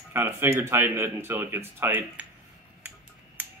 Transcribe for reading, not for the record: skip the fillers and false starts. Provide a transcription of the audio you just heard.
Kind of finger tighten it until it gets tight.